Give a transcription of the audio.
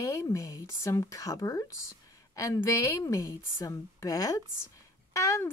They made some cupboards, and they made some beds, and